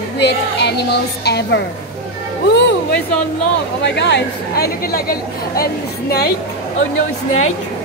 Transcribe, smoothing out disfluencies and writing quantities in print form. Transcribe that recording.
Weird animals ever. Ooh, it's so long. Oh my gosh. I look like a snake. Oh no, snake.